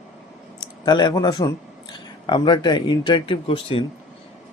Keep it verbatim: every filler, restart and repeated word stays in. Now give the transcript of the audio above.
তাহলে এখন আসুন আমরা একটা ইন্টারেক্টিভ কোশ্চিন।